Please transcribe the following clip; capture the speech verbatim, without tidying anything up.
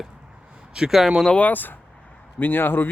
Чекаємо на вас. Міні-Агро.